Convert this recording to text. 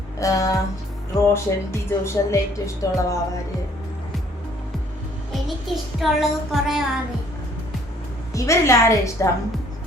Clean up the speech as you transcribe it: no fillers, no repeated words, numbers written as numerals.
റോഷൻ, ടിജോഷ്, അതിൽ ഏറ്റവും ഇഷ്ടമുള്ള വാവാര്? എനിക്കിഷ്ടമുള്ളത് കുറേ വാവേ. ഇവരിൽ ആരെ ഇഷ്ടം?